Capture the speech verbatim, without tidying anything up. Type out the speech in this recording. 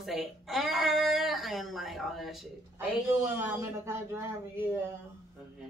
Say ah and like all that shit. I do when I'm in the car driving, yeah. Okay.